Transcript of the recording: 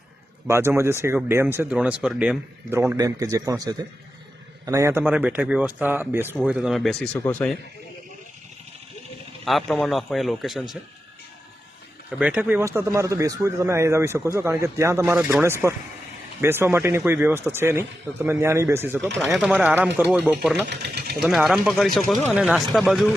બાજુમાં જે છે એક ડેમ છે, દ્રોણેશ્વર ડેમ, દ્રોણ ડેમ કે જે પણ છે તે. અને અહીંયા તમારે બેઠક વ્યવસ્થા, બેસવું હોય તો તમે બેસી શકો છો અહીંયા. આ પ્રમાણનું આખું અહીંયા લોકેશન છે. બેઠક વ્યવસ્થા તમારે તો બેસવું હોય તો તમે અહીંયા જ આવી શકો છો, કારણ કે ત્યાં તમારે દ્રોણેશ્વર બેસવા માટેની કોઈ વ્યવસ્થા છે નહીં, તો તમે ત્યાં નહીં બેસી શકો. પણ અહીંયા તમારે આરામ કરવો હોય બપોરના તો તમે આરામ પણ કરી શકો છો અને નાસ્તા બાજુ.